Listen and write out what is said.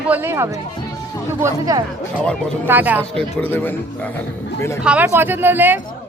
বললেই হবে, তুই বলতে চাস? খাবার পছন্দ টাটা। সাবস্ক্রাইব করে দেবেন আর বেল খাবার পছন্দ হলে।